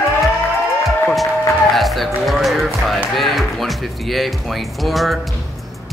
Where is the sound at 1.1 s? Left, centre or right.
Centre.